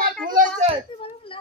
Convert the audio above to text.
ভুল হয়েছে।